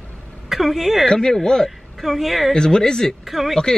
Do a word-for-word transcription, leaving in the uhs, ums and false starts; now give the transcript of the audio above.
Come here. Come here what? Come here. Is it, what is it? Come here. Okay.